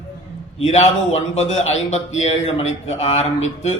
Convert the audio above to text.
இரவு 9:57 மணிக்கு ஆரம்பித்து.